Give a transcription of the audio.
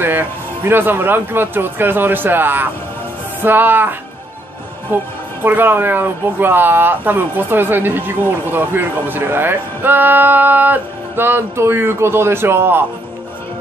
ね。皆様ランクマッチお疲れ様でした。さあ、これからはね、僕は多分コスト戦に引きこもることが増えるかもしれない。なんということでしょう。